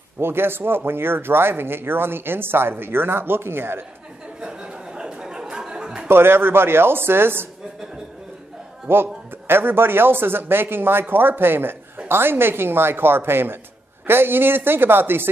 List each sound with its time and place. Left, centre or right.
0.2 s speech: right
4.4 s a sound: centre
6.0 s speech: right
8.8 s speech: right